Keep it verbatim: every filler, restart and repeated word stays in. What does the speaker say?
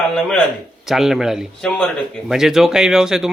चालना मिळाली. चालना मिळाली. शंभर टक्के. म्हणजे जो काही व्यवसाय तुम्हाला.